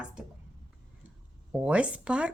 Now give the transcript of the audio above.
Ось парк.